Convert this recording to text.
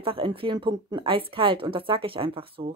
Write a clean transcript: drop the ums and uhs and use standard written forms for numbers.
Einfach in vielen Punkten eiskalt und das sage ich einfach so.